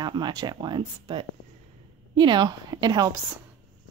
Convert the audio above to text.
That much at once, but you know, it helps.